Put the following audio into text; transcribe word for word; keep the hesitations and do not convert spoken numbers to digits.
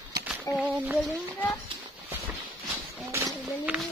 Erbelinda. Erbelinda.